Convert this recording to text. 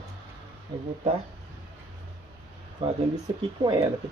Eu vou estar fazendo isso aqui com ela.